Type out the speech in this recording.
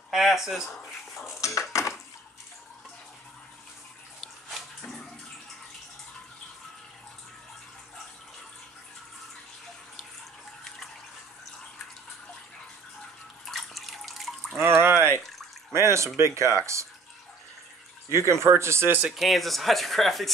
Passes. All right, man, there's some big cocks. You can purchase this at Kansas Hydrographic